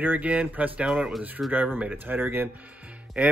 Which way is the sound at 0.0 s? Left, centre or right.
Right.